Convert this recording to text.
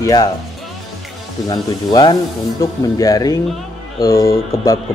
Dengan tujuan untuk menjaring kebab.